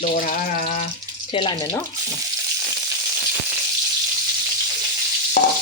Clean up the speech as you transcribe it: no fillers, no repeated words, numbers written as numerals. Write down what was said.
လှော်ထားတာထည့်လိုက်မယ်နော်။